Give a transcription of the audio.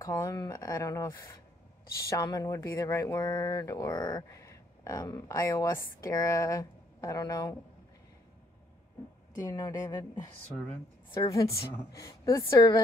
Call him. I don't know if shaman would be the right word, or ayahuasquera. I don't know. Do you know, David? Servant. Servant. The servant.